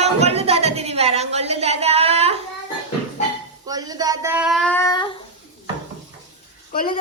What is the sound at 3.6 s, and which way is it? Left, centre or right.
Child singing, centre.